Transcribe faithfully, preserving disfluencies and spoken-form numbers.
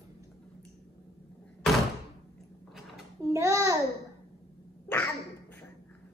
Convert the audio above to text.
No.